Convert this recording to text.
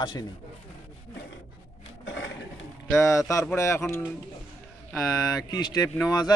আসেনি। তা তারপরে এখন কি স্টেপ নেওয়া যায়?